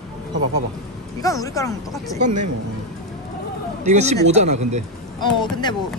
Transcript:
봐봐, 봐봐. 이건 우리 거랑 똑같지? 똑같네 뭐. 이거 15잖아 근데. 어, 근데 뭐.